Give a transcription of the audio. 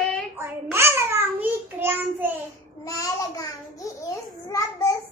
और मैं लगाऊंगी क्रेयॉन से। मैं लगाऊंगी इस रबर।